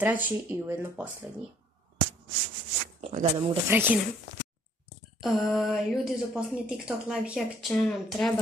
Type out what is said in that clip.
Treći i ujedno poslednji. Da mogu da prekinem. Ljudi, za poslednji TikTok life hack će nam treba.